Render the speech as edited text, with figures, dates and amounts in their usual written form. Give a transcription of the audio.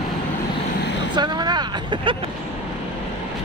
Saan naman na?